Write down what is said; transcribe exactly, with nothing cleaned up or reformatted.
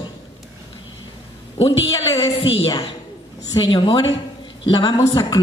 Un día le decía, señor More, la vamos a